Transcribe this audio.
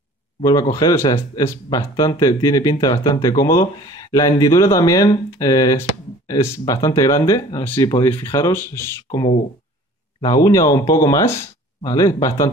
Vuelve a coger, o sea, es bastante, tiene pinta bastante cómodo. La hendidura también es bastante grande, no sé si podéis fijaros, es como la uña o un poco más, ¿vale? Bastante.